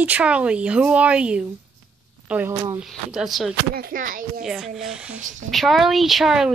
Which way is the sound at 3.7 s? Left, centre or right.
Right.